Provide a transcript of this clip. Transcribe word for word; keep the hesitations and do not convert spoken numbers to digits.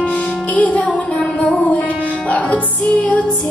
Even when I'm away, I would see you.